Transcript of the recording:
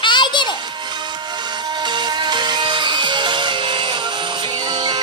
I get it.